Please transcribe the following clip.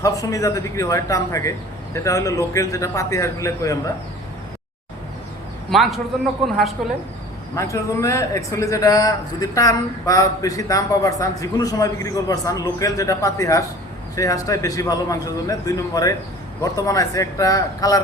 সবসময় যাতে বিক্রি হয়, টান থাকে, সেটা হলো লোকাল যেটা পাতি হাঁস বলে কই আমরা। মাংসের জন্য কোন হাঁস করলেন? মাংসের জন্য অ্যাকচুয়ালি যেটা যদি টান বা বেশি দাম পাবার চান, যে কোনো সময় বিক্রি করবার চান, লোকাল যেটা পাতি হাঁস, সেই হাঁসটাই বেশি ভালো মাংসের জন্য। 2 নম্বরে বর্তমান আছে একটা কালার।